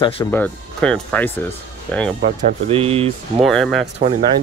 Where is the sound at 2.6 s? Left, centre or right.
Right.